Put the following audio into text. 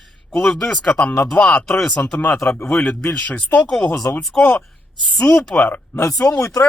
Коли в диска там на 2-3 см виліт більший стокового, заводського, супер! На цьому й треба.